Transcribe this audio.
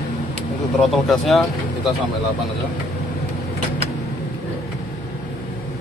Untuk throttle gasnya kita sampai 8 aja.